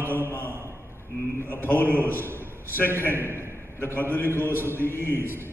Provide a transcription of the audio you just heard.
Paulos, second, the Catholicos of the East.